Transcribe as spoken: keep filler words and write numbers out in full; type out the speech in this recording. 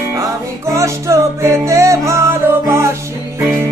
আমি কষ্ট পেতে ভালোবাসি।